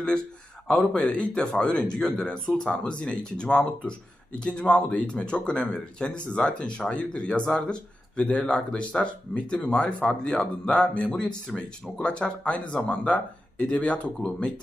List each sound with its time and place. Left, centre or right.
0.9 s speech: left